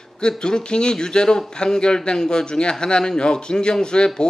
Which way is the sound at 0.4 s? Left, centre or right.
Left.